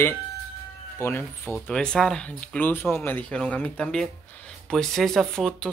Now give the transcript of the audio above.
Ponen foto de Sara. Incluso me dijeron a mí también. Pues esa foto.